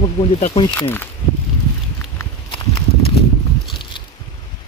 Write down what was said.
Quando ele tá com enchente.